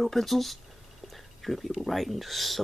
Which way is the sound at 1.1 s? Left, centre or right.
Centre.